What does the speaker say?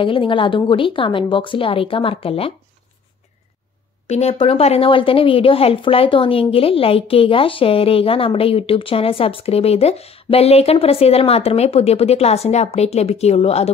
നിങ്ങൾ അതും കൂടി കമൻറ്റ് ബോക്സിൽ അറിയിക്കാൻ മറക്കല്ലേ. പിന്നെ എപ്പോഴും പറയുന്ന പോലെ തന്നെ വീഡിയോ ഹെൽപ്ഫുള്ളായി തോന്നിയെങ്കിൽ ലൈക്ക് ചെയ്യുക, ഷെയർ ചെയ്യുക, നമ്മുടെ YouTube channel subscribe ചെയ്ത് bell icon press ചെയ്താൽ മാത്രമേ പുതിയ പുതിയ ക്ലാസ്സിന്റെ അപ്ഡേറ്റ് ലഭിക്കുകയുള്ളൂ.